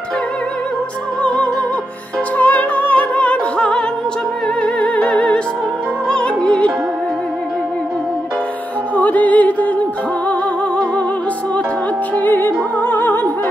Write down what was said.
태워서 찬란한 한 점의 섬광이 돼 어디든 가서 닿기만.